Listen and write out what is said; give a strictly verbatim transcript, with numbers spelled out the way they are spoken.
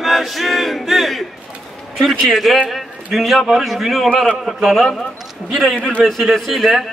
Şimdi. Türkiye'de Dünya Barış Günü olarak kutlanan bir Eylül vesilesiyle.